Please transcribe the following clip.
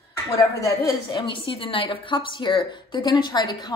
Whatever that is. And we see the Knight of Cups here. They're going to try to